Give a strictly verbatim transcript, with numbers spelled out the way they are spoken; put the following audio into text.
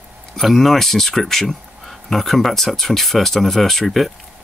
A nice inscription. And I'll come back to that twenty-first anniversary bit.